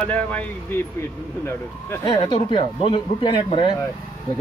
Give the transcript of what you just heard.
जाल्यार मागीर दी धाडून. ए येतो रुपया 2 रुपयान एक मरे.